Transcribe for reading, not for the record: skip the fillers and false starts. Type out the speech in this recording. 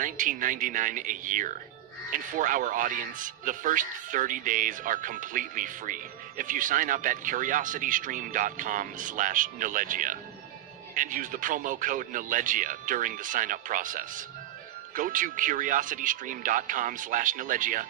$19.99 a year. And for our audience, the first 30 days are completely free if you sign up at curiositystream.com/knowledgia and use the promo code Knowledgia during the sign-up process. Go to curiositystream.com/Knowledgia